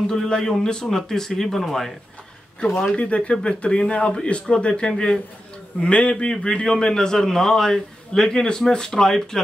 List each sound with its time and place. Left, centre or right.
0.0 s a man's voice: centre
3.0 s a man's voice: left